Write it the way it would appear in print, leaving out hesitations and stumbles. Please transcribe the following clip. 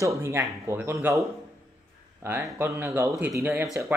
Trộm hình ảnh của cái con gấu. Đấy, con gấu thì tí nữa em sẽ quay.